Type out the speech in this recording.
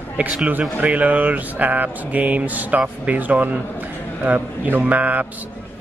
Exclusive trailers, apps, games, stuff based on maps.